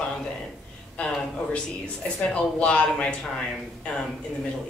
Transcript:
Overseas. I spent a lot of my time in the Middle